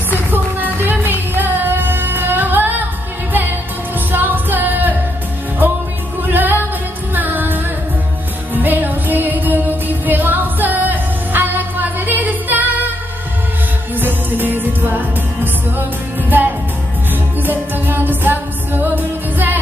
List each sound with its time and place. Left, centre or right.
0.3 s music: right
4.1 s music: right
6.2 s music: right
13.9 s music: right